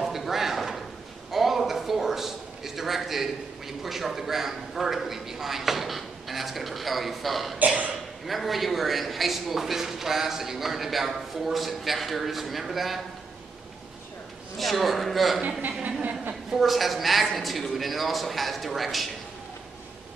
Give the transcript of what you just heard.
Off the ground, all of the force is directed when you push off the ground vertically behind you, and that's going to propel you forward. Remember when you were in high school physics class and you learned about force and vectors? Remember that? Sure. Sure, good. Force has magnitude and it also has direction.